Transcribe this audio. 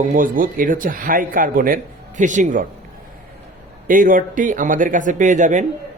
মজবুত। এটা হচ্ছে হাই কার্বনের ফিশিং রড। এই রডটি আমাদের কাছে পেয়ে যাবেন।